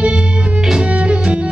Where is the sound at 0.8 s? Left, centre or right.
Right.